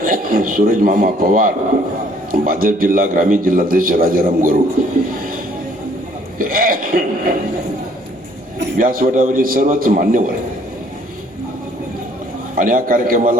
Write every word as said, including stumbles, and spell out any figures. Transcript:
सूरज मामा पवार, भाजप जिल्हा ग्रामीण जिल्हाध्यक्ष राजाराम गरुड, व्यासपीठावरील सर्वच मान्यवर आणि या कार्यक्रमाला.